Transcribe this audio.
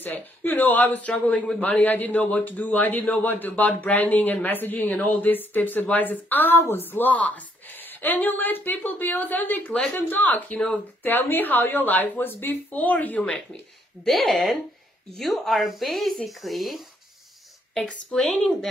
Say, you know, I was struggling with money, I didn't know what to do, I didn't know what about branding and messaging and all these tips, advices. I was lost. And you let people be authentic, let them talk, you know, tell me how your life was before you met me. Then you are basically explaining them.